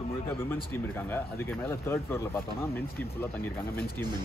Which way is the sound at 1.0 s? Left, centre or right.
Centre.